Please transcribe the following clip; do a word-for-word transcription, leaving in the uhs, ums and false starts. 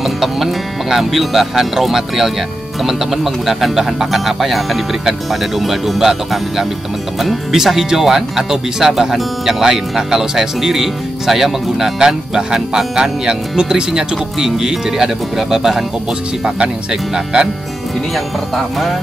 Teman-teman mengambil bahan raw materialnya. Teman-teman menggunakan bahan pakan apa yang akan diberikan kepada domba-domba atau kambing-kambing teman-teman. Bisa hijauan atau bisa bahan yang lain. Nah, kalau saya sendiri, saya menggunakan bahan pakan yang nutrisinya cukup tinggi. Jadi ada beberapa bahan komposisi pakan yang saya gunakan. Ini yang pertama.